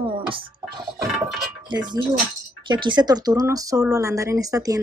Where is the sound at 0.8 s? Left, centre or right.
Centre.